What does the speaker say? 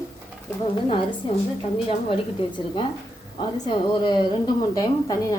இப்போ வந்து நான் அரிசி வந்து தண்ணி இல்லாமல் வடிகட்டி வச்சுருக்கேன். அரிசி ஒரு 2-3 டைம் தண்ணி.